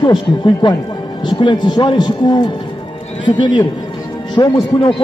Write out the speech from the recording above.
Chioșcuri, cu icoane, și cu lănțișoare și cu suveniruri. Și omul spune, au